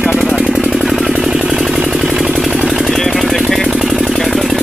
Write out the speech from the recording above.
चल रहा है। ये इन्होंने देखें कैसे।